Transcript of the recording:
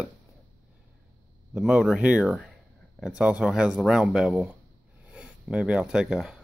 The motor here, it also has the round bevel. Maybe I'll take a